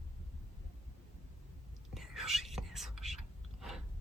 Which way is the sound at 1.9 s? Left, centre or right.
Centre.